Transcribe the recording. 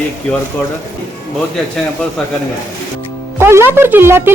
QR code बहुत ही अच्छा यहाँ पर सहकार्य मिलता है। कोल्हापूर जिल्ह्यातील.